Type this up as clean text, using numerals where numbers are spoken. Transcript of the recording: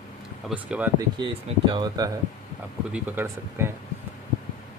अब उसके बाद देखिए इसमें क्या होता है, आप खुद ही पकड़ सकते हैं।